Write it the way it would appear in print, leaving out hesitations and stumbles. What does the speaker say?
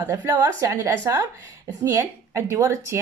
Flowers يعني الأزهار اثنين، عندي وردتين.